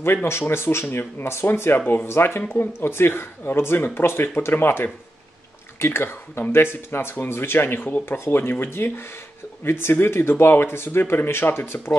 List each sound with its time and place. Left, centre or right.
0.0 s speech: left
8.2 s speech: left